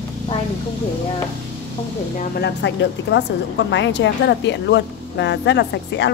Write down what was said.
Tay mình không thể nào mà làm sạch được thì các bác sử dụng con máy này cho em rất là tiện luôn và rất là sạch sẽ.